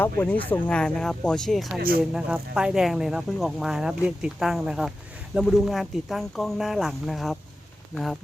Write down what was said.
ครับวันนี้ส่งงานนะครับ Porsche Cayenne นะครับป้ายแดงเลยนะเพิ่งออกมานะครับเรียกติดตั้งนะครับ เรามาดูงานติดตั้งกล้องหน้าหลังนะครับ